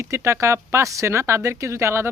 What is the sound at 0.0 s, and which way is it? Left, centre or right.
Speech, right.